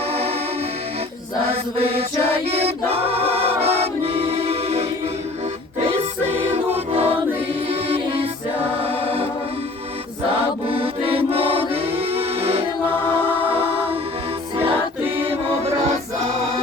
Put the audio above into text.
За звичаєм давнім ти, сину, клонися, забутим могилам, святим образам.